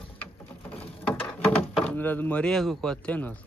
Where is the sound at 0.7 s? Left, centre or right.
Centre.